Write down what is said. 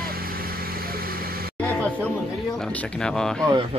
If I film the video? Now checking out our